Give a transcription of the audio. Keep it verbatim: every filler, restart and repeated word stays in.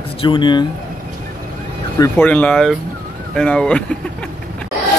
Junior reporting live, and I.